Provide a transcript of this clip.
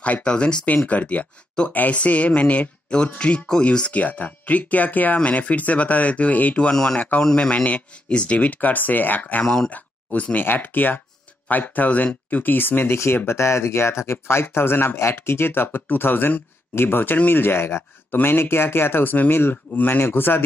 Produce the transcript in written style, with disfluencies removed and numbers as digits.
5000 spend कर दिया। तो ऐसे मैंने वो ट्रिक को यूज़ किया था। ट्रिक क्या किया मैंने फिर से बता देती हूँ। 811 अकाउंट में मैंने इस डेबिट कार्ड से अमाउंट उसमें ऐड किया 5000, क्योंकि इसमें देखिए बताया गया था कि 5000 आप ऐड कीजिए तो आपको 2000 गिफ्ट वाउचर मिल जाएगा। तो मैंने क्या किया था, उसमें मैंने घुसा दिया।